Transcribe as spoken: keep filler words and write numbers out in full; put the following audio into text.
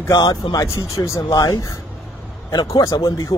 God for my teachers in life. And of course, I wouldn't be who